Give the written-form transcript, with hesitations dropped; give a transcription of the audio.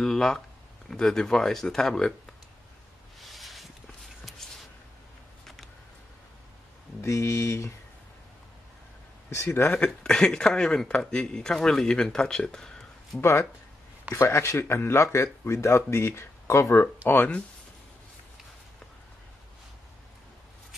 Lock the device, the tablet, you see that? You can't even touch, you can't really even touch it. But if I actually unlock it without the cover on,